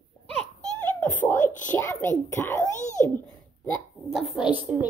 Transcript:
Even before Jeff and Kareem, the first